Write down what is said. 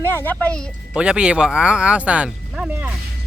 แม่อย่าไป โอ้ยอย่าไปอีกบอกเอาเอาสัน มาแม่